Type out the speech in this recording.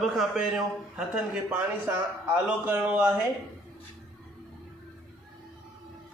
سڀ کان پهريون هٿن کي پاڻي سان آلو ڪرڻو آهي.